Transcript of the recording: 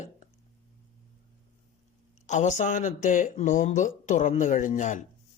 അവസാനത്തെ നോമ്പ് തുറന്നു കഴിഞ്ഞാൽ.